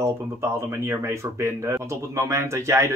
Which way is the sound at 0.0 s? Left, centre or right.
Right.